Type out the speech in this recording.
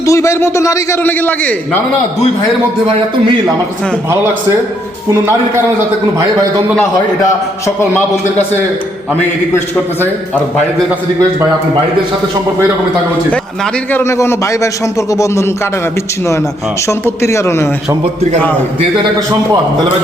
দুই ভাইয়ের মধ্যে নারীর কারণে কি লাগে? না না না, দুই ভাইয়ের মধ্যে ভাই এত মিল আমার কাছে খুব ভালো লাগছে। কোনো নারীর কারণে যাতে কোনো ভাই ভাই দ্বন্দ্ব না হয়, এটা সকল মা বোনদের কাছে আমি রিকোয়েস্ট করতে চাই। আর ভাইদের কাছে রিকোয়েস্ট, ভাই আপনি ভাইদের সাথে সম্পর্ক এরকমই থাকা উচিত। নারীর কারণে কোনো ভাই ভাই সম্পর্ক বন্ধন কাটে না, বিচ্ছিন্ন হয় না, সম্পত্তির কারণে হয়। সম্পত্তির কারণে, যেহেতু এটা একটা সম্পদ, তাহলে ভাই।